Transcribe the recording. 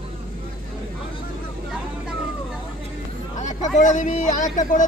আরেকটা করে দিবি, আরেকটা করে।